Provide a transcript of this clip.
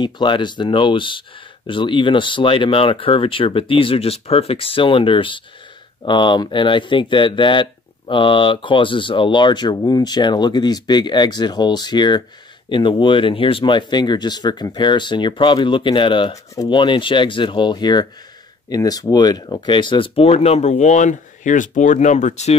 Meplat is the nose. There's even a slight amount of curvature, but these are just perfect cylinders. And I think that that causes a larger wound channel. Look at these big exit holes here in the wood. And here's my finger just for comparison. You're probably looking at a 1-inch exit hole here in this wood. Okay, so that's board number one. Here's board number two.